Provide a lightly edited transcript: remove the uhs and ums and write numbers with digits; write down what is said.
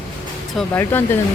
저 말도 안 되는.